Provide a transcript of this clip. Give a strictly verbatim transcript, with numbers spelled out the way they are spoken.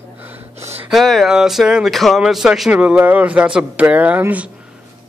Hey, uh, say in the comment section below if that's a band.